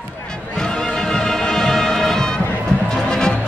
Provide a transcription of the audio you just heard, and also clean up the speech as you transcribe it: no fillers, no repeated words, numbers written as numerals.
(no speech)